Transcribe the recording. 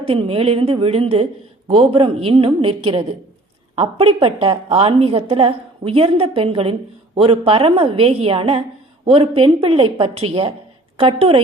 மேலிருந்து விழுந்து கோபுரம் இன்னும் நிற்கிறது. அப்படிப்பட்ட ஆன்மீகத்தில் உயர்ந்த பெண்களின் ஒரு பரம விவேகியான ஒரு பெண் பிள்ளை பற்றிய கட்டுரை.